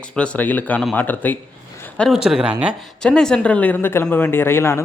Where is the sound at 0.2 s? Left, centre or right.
Left.